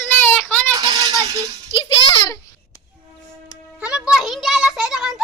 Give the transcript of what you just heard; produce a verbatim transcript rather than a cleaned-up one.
না, এখন আর তখন বলছি। কিসের? আমার বহিন আইলা সেই তখন।